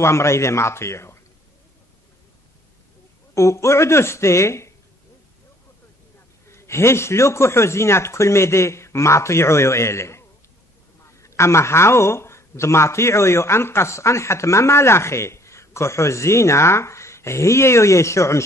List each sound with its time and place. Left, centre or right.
0.0 s a man's voice: left
3.3 s a man's voice: left
6.5 s a man's voice: left